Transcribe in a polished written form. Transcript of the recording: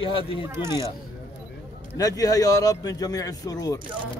هذه الدنيا. نجها يا رب من جميع الشرور.